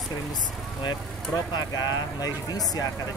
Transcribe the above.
Queremos, não é, propagar, não é, vivenciar cada